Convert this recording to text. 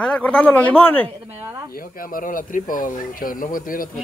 Andar cortando los limones. Y yo que amarró la tripa, muchacho, no puede tuviera otro.